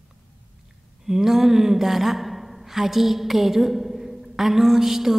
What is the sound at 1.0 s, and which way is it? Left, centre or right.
Speech, centre.